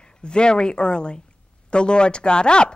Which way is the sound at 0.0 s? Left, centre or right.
Left.